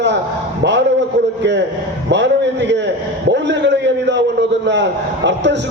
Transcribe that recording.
ಮಾನವ ಕುಲಕ್ಕೆ, ಮಾನವೀಯತೆಗೆ ಮೌಲ್ಯಗಳು ಏನಿದಾವೆ ಅನ್ನೋದನ್ನ ಅರ್ಥೈಸಿ.